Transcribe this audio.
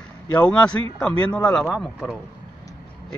Y aún así también nos la lavamos, pero.